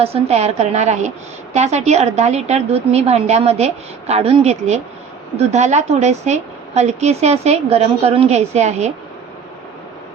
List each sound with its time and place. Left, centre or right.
0.0 s a woman's voice: right